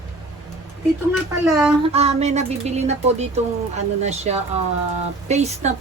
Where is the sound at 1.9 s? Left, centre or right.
Centre.